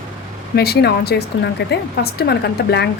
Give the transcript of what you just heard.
Machine on చేసుకున్నాకైతే first మనకంత blank.